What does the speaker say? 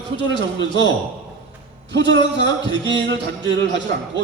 표절을 잡으면서 표절한 사람 개개인을 단죄를 하질 않고.